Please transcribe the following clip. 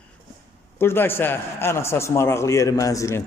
Burada isə ən əsas maraqlı yeri mənzilin.